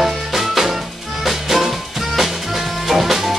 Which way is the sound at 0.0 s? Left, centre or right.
Centre.